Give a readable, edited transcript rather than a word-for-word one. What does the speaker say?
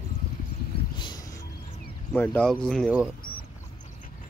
My dogs never.